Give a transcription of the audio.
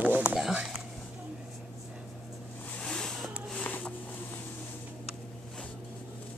World now.